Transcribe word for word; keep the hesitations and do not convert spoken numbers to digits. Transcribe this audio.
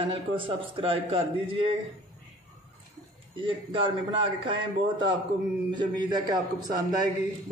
Channel को subscribe कर दीजिए। ये घर में बना के खाएं, बहुत आपको मुझे उम्मीद है कि आपको पसंद आएगी।